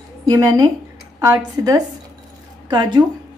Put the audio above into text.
ये मैंने 8 से 10 काजू।